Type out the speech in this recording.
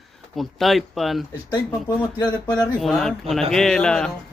Un taipan. El taipan podemos tirar después de la rifa. Una quela.